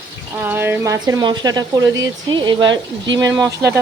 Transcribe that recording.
আর মাছের মশলাটা করে দিয়েছি, এবার ডিমের মশলাটা।